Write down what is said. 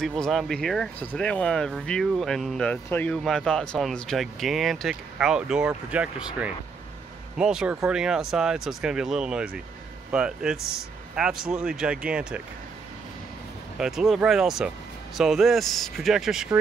Evil Zombie here. So today I want to review and tell you my thoughts on this gigantic outdoor projector screen. I'm also recording outside, so it's going to be a little noisy, but it's absolutely gigantic. But it's a little bright also. So this projector screen